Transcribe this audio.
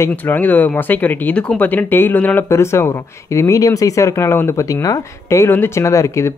சொல்லுவாங்க. இது mosaic variety. இதுக்கும் பார்த்தீங்கன்னா டெய்ல் வந்து நல்லா பெருசாக வரும். இது மீடியம் சைஸாக இருக்கனால வந்து பார்த்தீங்கன்னா டெய்ல் வந்து சின்னதாக இருக்குது. இது.